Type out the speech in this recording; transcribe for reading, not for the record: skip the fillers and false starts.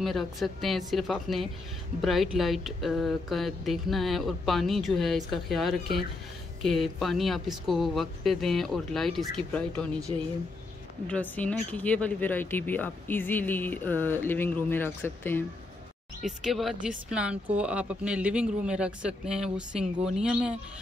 में रख सकते हैं। सिर्फ आपने ब्राइट लाइट का देखना है और पानी जो है इसका ख्याल रखें कि पानी आप इसको वक्त पे दें और लाइट इसकी ब्राइट होनी चाहिए। ड्रासीना की ये वाली वैरायटी भी आप easily living room में रख सकते हैं। इसके बाद जिस प्लांट को आप अपने लिविंग रूम में रख सकते हैं वो सिंगोनियम है।